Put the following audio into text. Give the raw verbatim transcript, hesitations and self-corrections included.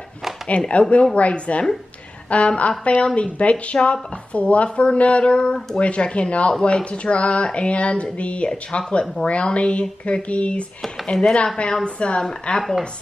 And oatmeal raisin. Um, I found the Bake Shop Fluffernutter, which I cannot wait to try, and the chocolate brownie cookies. And then I found some apple